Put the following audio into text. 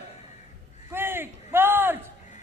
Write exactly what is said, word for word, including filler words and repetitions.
Quick march.